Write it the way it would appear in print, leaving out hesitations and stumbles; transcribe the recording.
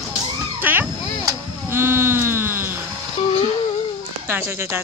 ចាចាចាចា។